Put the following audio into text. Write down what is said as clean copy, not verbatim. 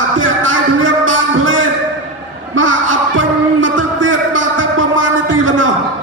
ទះដៃភ្លាមបានភ្លេតបាទអត់ពេញមកទឹកទៀតបាទទឹកប្រហែលនាទីប៉ុណ្ណោះ។